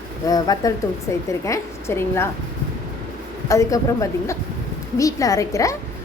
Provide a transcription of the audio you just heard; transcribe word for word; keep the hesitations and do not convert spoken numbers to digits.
வத்தல் தூள் சேர்த்துருக்கேன், சரிங்களா? அதுக்கப்புறம் பார்த்திங்கன்னா வீட்டில் அரைக்கிற.